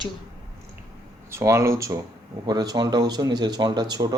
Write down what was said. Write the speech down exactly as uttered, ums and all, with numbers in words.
চোয়াল উঁচু, উপরের চোয়ালটা উঁচু, নিচের চোয়ালটা ছোট।